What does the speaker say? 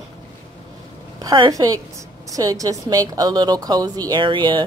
Perfect to just make a little cozy area.